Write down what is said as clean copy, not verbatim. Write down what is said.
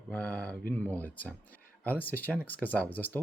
він молиться. Але священик сказав: за столом.